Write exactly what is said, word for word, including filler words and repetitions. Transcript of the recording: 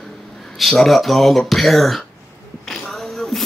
Shout out to all the pair.